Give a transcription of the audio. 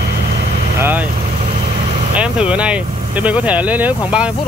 Đấy. Em thử cái này thì mình có thể lên đến khoảng 30 phút.